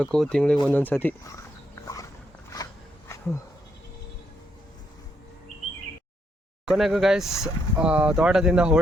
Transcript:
ತಿಂಗಳಿಗೆ ಒಂದೊಂದು ಸತಿ. ಕೊನೆಗೂ ಗೈಸ್, ತೋಟದಿಂದ.